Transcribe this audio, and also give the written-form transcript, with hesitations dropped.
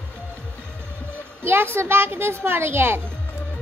Yes, I'm back in this part again.